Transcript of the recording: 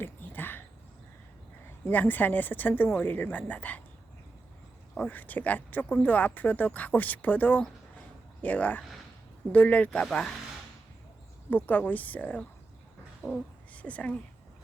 입니다. 인왕산에서 천둥오리를 만나다니. 제가 조금 더 앞으로 더 가고 싶어도 얘가 놀랄까봐 못 가고 있어요. 세상에.